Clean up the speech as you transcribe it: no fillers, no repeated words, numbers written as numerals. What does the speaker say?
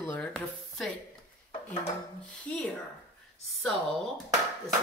To fit in here. So this